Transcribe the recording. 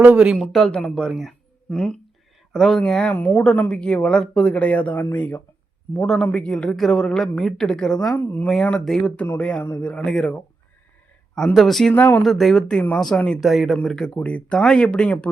எவ்வளோ பெரிய முட்டாள்தனம் பாருங்க. அதாவதுங்க, மூட நம்பிக்கையை வளர்ப்பது கிடையாது ஆன்மீகம். மூட நம்பிக்கையில் இருக்கிறவர்களை மீட்டெடுக்கிறது தான் உண்மையான தெய்வத்தினுடைய அனுகிரகம். அந்த விஷயந்தான் வந்து தெய்வத்தின் மாசாணி தாயிடம் இருக்கக்கூடிய தாய் எப்படிங்க?